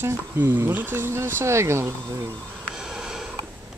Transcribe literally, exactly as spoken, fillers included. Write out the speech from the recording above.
Hmm. Może coś lżejszego, no bo tutaj.